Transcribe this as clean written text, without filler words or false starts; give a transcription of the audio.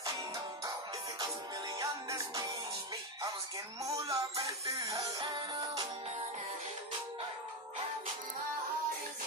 If it goes a million, that's me. I was getting moolah, baby.